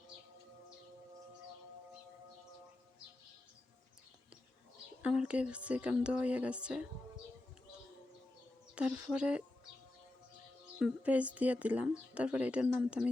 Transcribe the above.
আমার ক্যাপসিকাম দেওয়া হয়ে গেছে। তারপরে পেঁয়াজ দিয়ে দিলাম। তারপরে এটার নাম তো আমি।